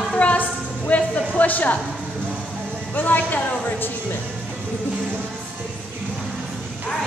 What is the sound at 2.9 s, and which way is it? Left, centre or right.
A woman's voice, left.